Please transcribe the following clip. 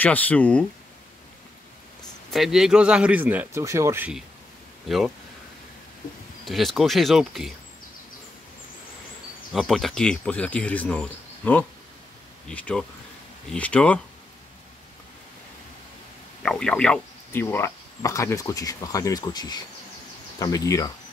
Času se někdo zahryzne, to už je horší. Jo? Takže zkoušej zoubky. No pojď si taky hryznout. No, vidíš to? Vidíš to? Jau, jau, jau, ty vole. Bacha, neskočíš, bacha, nevyskočíš. Tam je díra.